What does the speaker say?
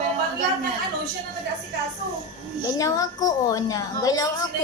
Parang lahat ng ano, siya na nag-asikaso. Galaw ako, oh, na. Galaw ako.